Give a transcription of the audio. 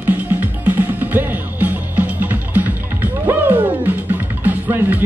Bam! Woo! Friends.